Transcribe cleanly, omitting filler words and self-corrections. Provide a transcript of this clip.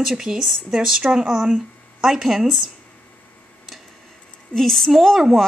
Centerpiece. They're strung on eyepins. The smaller one.